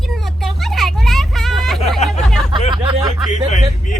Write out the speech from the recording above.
กินหมดก่อนก็ถ่ายก็ได้ค่ะ เดี๋ยวเดี๋ยว ถือหน่อยมี